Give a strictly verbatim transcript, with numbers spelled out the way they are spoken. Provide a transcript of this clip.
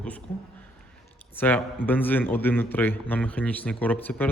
Випуску. Це бензин один і три на механічній коробці передач.